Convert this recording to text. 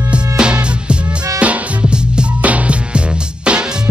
(no speech)